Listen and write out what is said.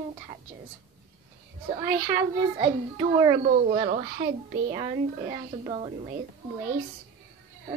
Touches. So I have this adorable little headband. It has a bow and lace.